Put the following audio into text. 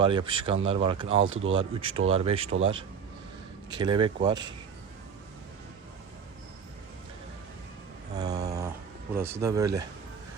Var, yapışkanlar var. Bakın 6 dolar, 3 dolar, 5 dolar. Kelebek var. Burası da böyle.